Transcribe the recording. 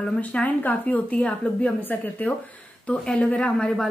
बालों में शाइन काफी होती है, आप लोग भी हमेशा कहते हो। तो एलोवेरा हमारे बालों।